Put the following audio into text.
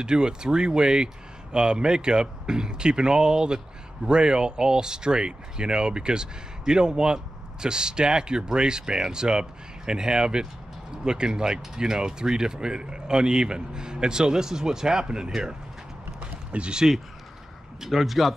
Do a three-way makeup, keeping all the rail all straight, you know, because you don't want to stack your brace bands up and have it looking like, you know, three different, uneven. And so this is what's happening here. As you see, I've got